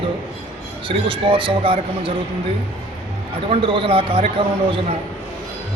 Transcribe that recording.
శ్రీ పుష్పోత్సవ కార్యక్రమం జరుగుతుంది. అటువంటి రోజున, ఆ కార్యక్రమం రోజున.